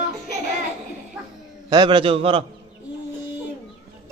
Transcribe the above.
হ্যাঁ বেড়া চুপ পড়ো।